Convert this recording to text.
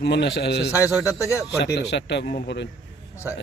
মানে 6:30টার থেকে কন্টিনিউ। 7টা মনে করেন।